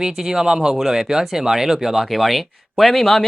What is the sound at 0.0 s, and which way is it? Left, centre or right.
Speech, centre.